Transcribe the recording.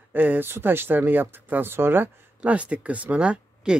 Su taşlarını yaptıktan sonra lastik kısmına geçtim.